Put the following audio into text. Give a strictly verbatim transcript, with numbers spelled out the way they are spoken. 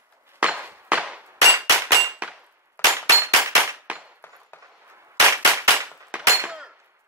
Over.